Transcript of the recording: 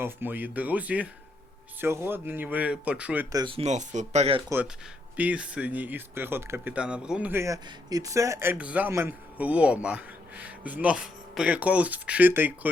Знов, мої друзі. Сьогодні ви почуєте знов переклад пісні із пригод капітана Врунгеля, і це екзамен Лома. Знов прикол з вчителькою.